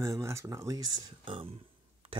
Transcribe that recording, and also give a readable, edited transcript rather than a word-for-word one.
And then last but not least,